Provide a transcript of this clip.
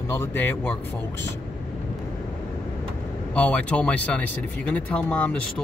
Another day at work, folks. Oh, I told my son, I said, if you're going to tell mom the story,